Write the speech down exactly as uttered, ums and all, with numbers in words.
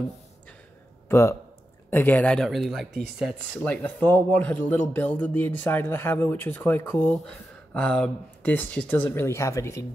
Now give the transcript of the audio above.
But again, I don't really like these sets. Like the Thor one had a little build on the inside of the hammer, which was quite cool. Um, this just doesn't really have anything.